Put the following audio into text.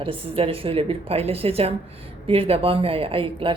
Sizlere şöyle bir paylaşacağım. Bir de bamyayı ayıklar.